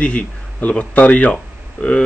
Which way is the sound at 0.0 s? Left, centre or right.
Left.